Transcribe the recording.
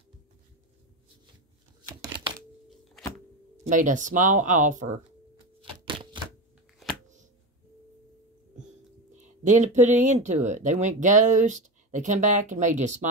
Made a small offer. Then to put an end to it. They went ghost. They come back and made you a small